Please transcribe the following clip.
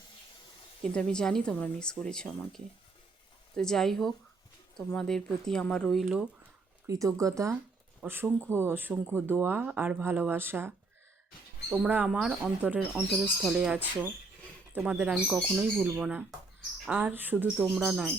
কিন্তু আমি জানি তোমরা মিস করেছো আমাকে। তো যাই হোক, তোমাদের প্রতি আমার রইল কৃতজ্ঞতা, অসংখ্য অসংখ্য দোয়া আর ভালোবাসা। তোমরা আমার অন্তরের অন্তরস্থলে আছো, তোমাদের আমি কখনোই ভুলবো না। আর শুধু তোমরা নয়।